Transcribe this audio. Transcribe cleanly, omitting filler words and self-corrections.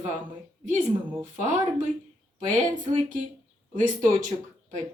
Вами візьмемо фарби, пензлики, листочок.